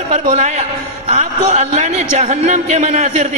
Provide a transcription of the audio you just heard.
पर बुलाया, आपको अल्लाह ने जहन्नम के मनाजिर।